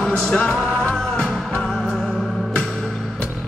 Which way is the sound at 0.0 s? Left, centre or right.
Centre.